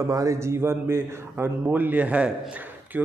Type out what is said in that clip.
हमारे जीवन में अनमूल्य है।